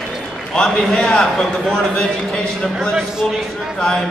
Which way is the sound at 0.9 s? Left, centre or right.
Centre.